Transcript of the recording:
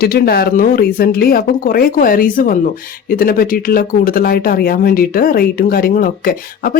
ഇട്ടിട്ടുണ്ടായിരുന്നു റീസെന്റ്ലി. അപ്പം കുറേ ക്വയറീസ് വന്നു ഇതിനെ പറ്റിയിട്ടുള്ള കൂടുതലായിട്ട് അറിയാൻ വേണ്ടിയിട്ട്, റേറ്റും കാര്യങ്ങളൊക്കെ. അപ്പോൾ